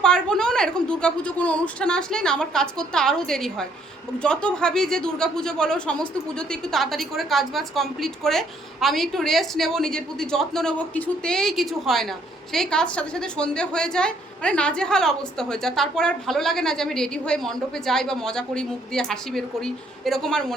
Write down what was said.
পার্বণেও না এরকম দুর্গাপুজো কোনো অনুষ্ঠান আসলে না আমার কাজ করতে আরও দেরি হয়। যত ভাবি যে দুর্গাপুজো বলো সমস্ত পুজোতে একটু তাড়াতাড়ি করে কাজ বাজ কমপ্লিট করে আমি একটু রেস্ট নেবো, নিজের প্রতি যত্ন নেবো, কিছুতেই কিছু হয় না। সেই কাজ সাথে সাথে সন্ধে হয়ে যায়, মানে নাজেহাল অবস্থা হয়ে যায়। তারপর আর ভালো লাগে না যে আমি রেডি হয়ে মণ্ডপে যাই বা মজা করি, মুখ দিয়ে হাসি বের করি, এরকম আর মনে।